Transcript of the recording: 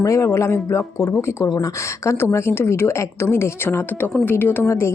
তোমরা এবার বলো আমি ব্লগ করবো কি করবো না, কারণ তোমরা কিন্তু ভিডিও একদমই দেখছো না। তো তখন ভিডিও তোমরা দেখবে।